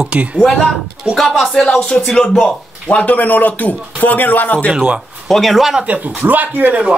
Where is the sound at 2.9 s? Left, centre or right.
Centre.